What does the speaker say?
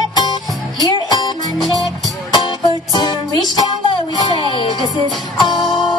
Here is my neck for turn. Reach down low, we say this is all.